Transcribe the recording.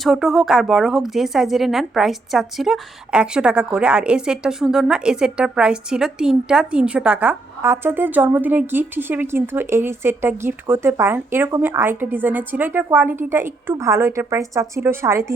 ছোট হোক আর বড় হোক, যে সাইজের নেন, প্রাইস চাচ্ছিল 100 টাকা করে। আর এই সেটটা সুন্দর না? এই সেটটার প্রাইস ছিল 3টা 300 টাকা। বাচ্চাদের জন্মদিনের গিফট হিসেবে কিন্তু এই সেটটা গিফট করতে পারেন। এরকমই আরেকটা ডিজাইনের ছিল, এটার কোয়ালিটিটা একটু ভালো, এটার প্রাইস চাচ্ছিল 350।